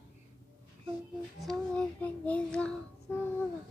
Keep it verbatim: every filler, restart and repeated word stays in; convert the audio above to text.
So.